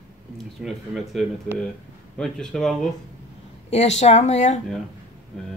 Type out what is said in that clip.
Dus toen even met de hondjes gewandeld. Eerst samen, ja. Ja.